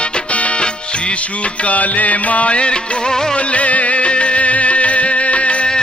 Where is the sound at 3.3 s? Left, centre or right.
Left.